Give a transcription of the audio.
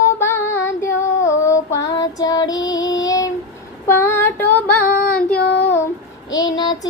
બાંધ્યો, પાંચડીએ પાટો બાંધ્યો, એના.